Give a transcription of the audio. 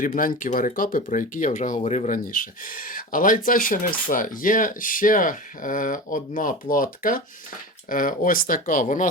Дрібненькі варикапи, про які я вже говорив раніше. Але й це ще не все. Є ще одна платка. Ось така. Вона